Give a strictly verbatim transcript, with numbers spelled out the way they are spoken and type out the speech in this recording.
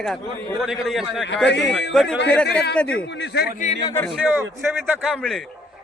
कोण इकडे येत नाही, काय नाही. कधी कधी फिरकतात कधी? सारखी नगरसेवक सविता कांबळे.